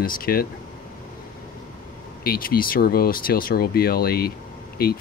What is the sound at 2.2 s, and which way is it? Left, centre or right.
Speech, left.